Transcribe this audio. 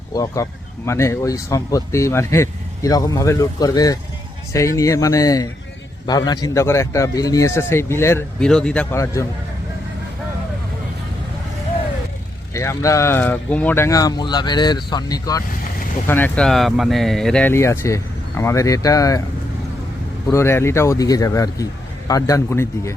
ওয়াকফ মানে ওই সম্পত্তি মানে কীরকমভাবে লুট করবে সেই নিয়ে মানে ভাবনা চিন্তা করে একটা বিল নিয়ে এসে সেই বিলের বিরোধিতা করার জন্য। এই আমরা গুমোডাঙ্গা মোল্লাবেড়ের সন্নিকট, ওখানে একটা মানে র্যালি আছে আমাদের, এটা পুরো র্যালিটা ওদিকে যাবে আর কি, পাটডানকুনির দিকে।